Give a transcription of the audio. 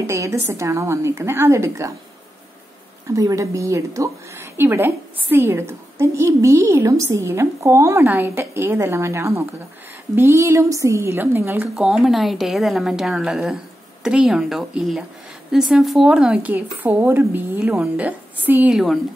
ഏത് സെറ്റാണോ വന്നിരിക്കുന്നത് അതെടുക്കുക. അപ്പൊ ഇവിടെ ബി എടുത്തു, ഇവിടെ സി എടുത്തു. Then ഈ ബിയിലും സിയിലും കോമൺ ആയിട്ട് ഏത് എലമെന്റ് ആണോ നോക്കുക. ബിയിലും സിയിലും നിങ്ങൾക്ക് കോമൺ ആയിട്ട് ഏത് എലമെന്റ് ആണുള്ളത്? 3 ഉണ്ടോ? ഇല്ല. 4 നോക്കിയേ, 4 ബിയിലും ഉണ്ട് സിയിലും ഉണ്ട്.